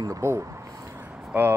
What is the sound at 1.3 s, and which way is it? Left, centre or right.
Speech, right.